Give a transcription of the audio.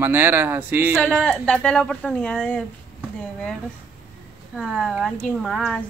Maneras así. Solo date la oportunidad de ver a alguien más.